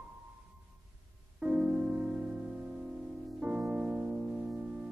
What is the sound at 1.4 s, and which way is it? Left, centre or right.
Music, centre.